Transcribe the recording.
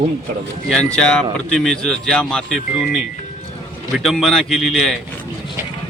यांच्या प्रतिमेचं ज्या माते फिरूंनी विटंबना केलेली आहे.